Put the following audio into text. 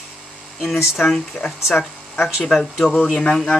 In this tank, it's actually about double the amount that